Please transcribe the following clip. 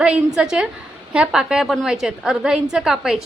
इंचाचे ह्या पाकळ्या बनवायच्या आहेत, अर्धा इंच कापायचे.